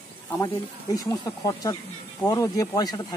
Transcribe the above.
আমাদের এই সমস্ত খরচার পরও যে পয়সাটা থাকে।